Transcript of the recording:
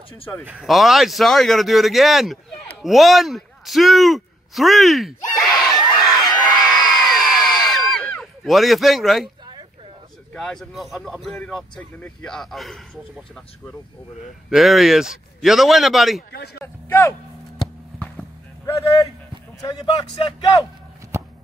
Sorry. All right, sorry, got to do it again. 1, 2, 3. What do you think, Ray? Guys, I'm really not taking the mickey. I was sort of watching that squirrel over there. There he is. You're the winner, buddy. Guys, go! Ready? Don't turn your back, set, go!